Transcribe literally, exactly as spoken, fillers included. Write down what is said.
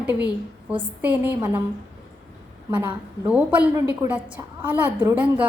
ఇలాంటివి వస్తేనే మనం మన లోపల నుండి కూడా చాలా దృఢంగా.